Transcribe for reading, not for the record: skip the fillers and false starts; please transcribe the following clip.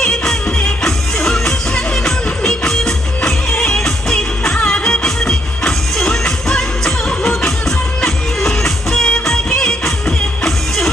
തന്റെ കൊച്ചു കൃഷ്ണനുണ്ണി പിറന്നേ. സിത്താര അച്യുതൻ കൊച്ചു മുകിൽ വർണ്ണൻ ദേവകി തന്റെ കൊച്ചു.